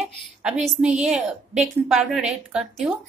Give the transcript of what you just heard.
अभी इसमें ये baking powder add करती हूँ।